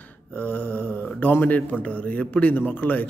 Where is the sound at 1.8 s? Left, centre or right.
Left.